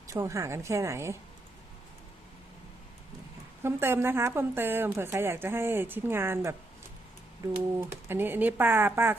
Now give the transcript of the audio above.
ช่วงห่างกันแค่ไหน เพิ่มเติมนะคะ เพิ่มเติมเผื่อใครอยากจะให้ชิ้นงานแบบ ดู อันนี้ป้า